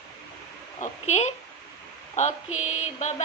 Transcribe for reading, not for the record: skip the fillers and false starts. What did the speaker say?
Okay, bye.